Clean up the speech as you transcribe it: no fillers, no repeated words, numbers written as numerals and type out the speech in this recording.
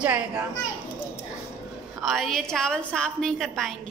जाएगा और ये चावल साफ नहीं कर पाएंगी।